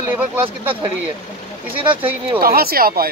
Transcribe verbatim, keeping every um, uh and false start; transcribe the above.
Labour class कितना खड़ी है, इसी ना सही नहीं हो। कहाँ से आप आए?